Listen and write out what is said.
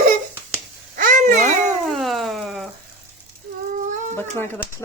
Wow. Bakın arkadaşlar.